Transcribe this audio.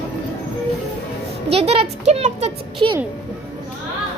얘들아, 치킨 먹자, 치킨.